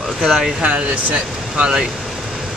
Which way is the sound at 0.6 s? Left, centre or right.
Right.